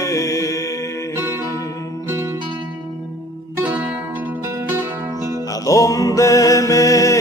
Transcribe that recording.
¿A dónde me